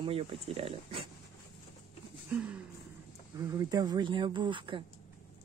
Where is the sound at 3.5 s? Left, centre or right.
Centre.